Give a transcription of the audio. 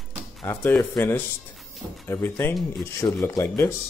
After you're finished everything, it should look like this.